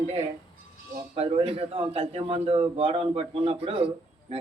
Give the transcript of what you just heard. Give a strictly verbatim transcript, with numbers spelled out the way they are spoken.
అంటే ఒక పది రోజుల క్రితం కల్తీ మందు గోడౌన్ పట్టుకున్నప్పుడు.